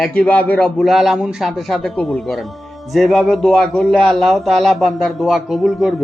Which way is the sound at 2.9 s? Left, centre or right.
Centre.